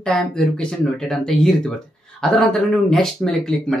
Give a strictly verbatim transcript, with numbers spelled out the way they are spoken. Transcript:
Time verification noted ಅಂತ ಈ ರೀತಿ ಬರುತ್ತೆ. ಅದರ ನಂತರ ನೀವು ನೆಕ್ಸ್ಟ್ ಮೇಲೆ ಕ್ಲಿಕ್ ಮಾಡಿ.